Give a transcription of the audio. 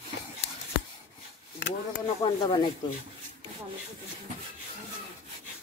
বড় কোনো কোনটা বানাইতো।